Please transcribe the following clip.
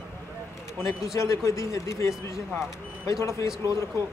ہن اک دوسرے ول دیکھو، ادی ادی فیس پوزیشن۔ ہاں بھائی، تھوڑا فیس کلوز رکھو۔